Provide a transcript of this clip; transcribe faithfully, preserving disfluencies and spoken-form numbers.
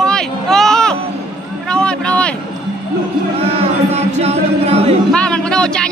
យអូបដូរបដូរ បាទ មិនបដូរចាញ់។